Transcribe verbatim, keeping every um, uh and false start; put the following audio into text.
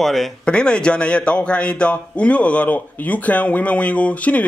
ပါတယ်။သတင်းတိုင်းဂျာနယ်ရဲ့တောက်ခိုင်တာဦးမျိုးကတော့ယူခံဝင်မဝင်ကိုရှိနေ။